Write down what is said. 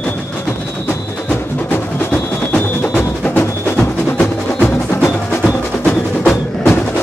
(no speech)